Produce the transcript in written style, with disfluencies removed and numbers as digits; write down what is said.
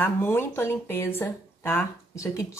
Dá muita limpeza, tá? Isso aqui.